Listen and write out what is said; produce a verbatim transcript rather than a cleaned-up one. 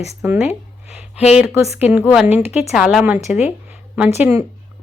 ఇస్తుంది. హెయిర్కు, స్కిన్కు అన్నింటికీ చాలా మంచిది. మంచి.